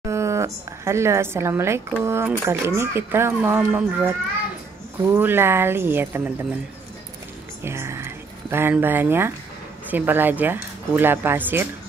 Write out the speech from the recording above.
Halo, assalamualaikum. Kali ini kita mau membuat gulali ya teman-teman. Ya, bahan-bahannya simpel aja, gula pasir.